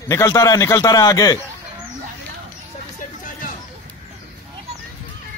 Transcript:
निकलता रहा, निकलता रहा आगे।